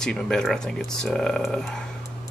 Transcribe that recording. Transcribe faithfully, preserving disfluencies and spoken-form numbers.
It's even better. I think it's uh,